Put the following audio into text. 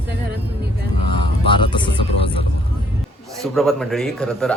घरातून निघाले. 12 तासाचा प्रवास झाला. सुप्रभात मंडळी. खरं तर.